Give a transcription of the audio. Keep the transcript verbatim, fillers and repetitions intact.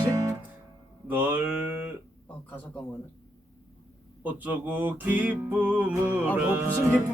널 어, 가사 까먹었네. 어쩌고 기쁨을 아, 뭐 무슨 기쁨?